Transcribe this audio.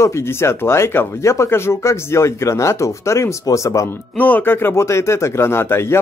150 лайков я покажу, как сделать гранату вторым способом. Ну а как работает эта граната, я